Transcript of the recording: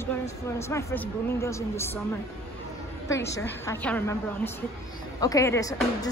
Gardens, Florida. It's my first Bloomingdale's in the summer. Pretty sure. I can't remember, honestly. Okay, it is.